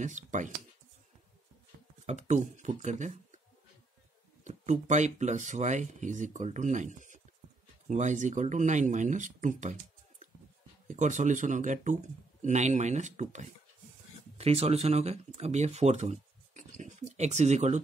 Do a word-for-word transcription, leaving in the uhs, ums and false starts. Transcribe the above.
Pi. अब to put कर दे तो two pi plus y is equal to nine, y is equal to nine minus two pi. एक और solution हो गया two nine minus two pi, three solution हो गया। अब ये fourth one, x is equal to.